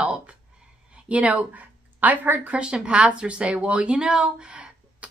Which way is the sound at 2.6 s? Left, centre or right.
Right.